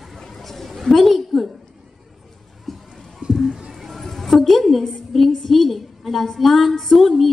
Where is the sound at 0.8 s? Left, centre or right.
Centre.